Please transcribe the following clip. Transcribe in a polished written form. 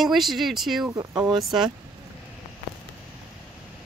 Think we should do two, Alyssa.